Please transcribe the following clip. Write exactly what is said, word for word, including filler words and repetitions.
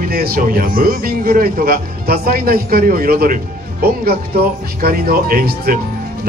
ミネーションやムービングライトが多彩な光を彩る音楽と光の演出。